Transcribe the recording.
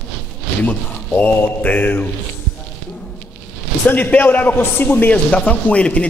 Ele muda. Ó Deus. Estando de pé, orava consigo mesmo. Estava falando com ele, porque